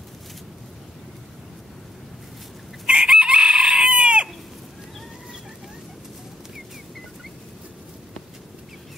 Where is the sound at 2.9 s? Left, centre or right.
Right.